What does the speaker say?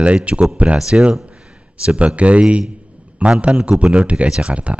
Cukup berhasil sebagai mantan Gubernur DKI Jakarta.